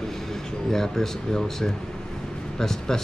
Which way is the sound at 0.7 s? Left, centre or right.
Centre.